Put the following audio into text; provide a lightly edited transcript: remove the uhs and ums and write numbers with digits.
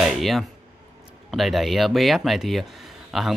Đẩy BF này thì hàng.